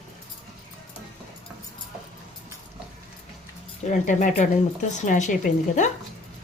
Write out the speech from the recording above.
చూడండి, టమాటో అనేది మొత్తం స్మాష్ అయిపోయింది కదా.